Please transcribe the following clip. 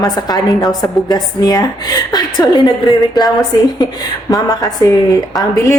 Sa kanin o sa bugas niya. Actually, nagrereklamo si Mama kasi ang bilis.